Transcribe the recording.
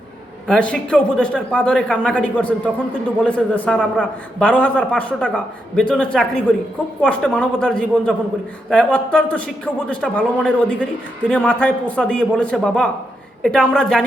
শিক্ষা উপদেষ্টার পা ধরে কান্নাকাটি করছেন, তখন কিন্তু বলেছেন যে স্যার আমরা 12,500 টাকা বেতনের চাকরি করি, খুব কষ্টে মানবতার জীবনযাপন করি। তাই অত্যন্ত শিক্ষা উপদেষ্টা ভালো মনের অধিকারী, তিনি মাথায় পোষা দিয়ে বলেছে, বাবা এটা আমরা জানি।